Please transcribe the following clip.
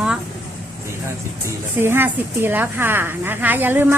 40-50 ปีแล้ว 40-50 ปีแล้วค่ะนะคะ อย่าลืมมา